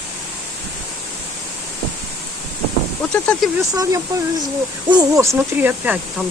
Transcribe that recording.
Вот это тебе, Саня, повезло. Ого, смотри, опять там.